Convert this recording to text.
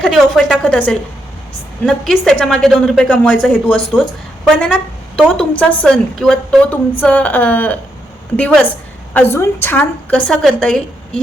एखादी ऑफर टाकत असेल, नक्कीच त्याच्यामागे 2 रुपये कमवायचा हेतू असतोच, पण आहे ना, तो तुमचा सण किंवा तो तुमचा दिवस अजून छान कसा करता येईल.